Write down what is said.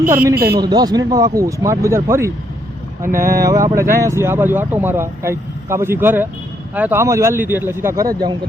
15 minute એનો, 10 મિનિટમાં આખું સ્માર્ટ બજાર ફરી અને હવે આપણે જઈએ છીએ આ બાજુ આટો મારવા કાંઈક, કા પછી ઘરે. આ તો આમ જ વાલી લીધી એટલે સીધા ઘરે જ જાઉં.